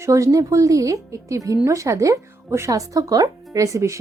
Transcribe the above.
সজনে ফুল দিয়ে একটি ভিন্ন স্বাদের ও স্বাস্থ্যকর রেসিপি।